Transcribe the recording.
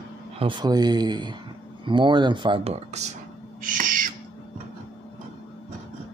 Hopefully more than 5 books. Shh.